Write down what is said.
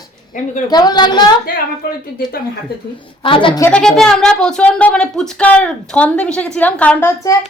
এমনি করে। কেমন লাগলো? দে, আমার কোলে একটু দে তো, আমি হাতে ধুই। আচ্ছা, খেতে খেতে আমরা প্রচন্ড মানে পুচকার ছন্দে মিশে গেছিলাম, কারণটা হচ্ছে।